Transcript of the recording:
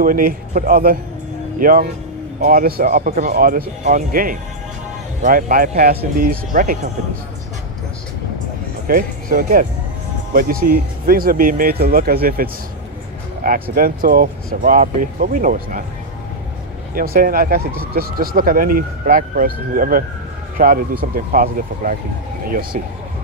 When they put other young artists or up-and-coming artists on game, right? Bypassing these record companies. Okay, so again, but you see, things are being made to look as if it's accidental, it's a robbery, but we know it's not. You know what I'm saying? Like I said, just look at any black person who ever tried to do something positive for black people, and you'll see.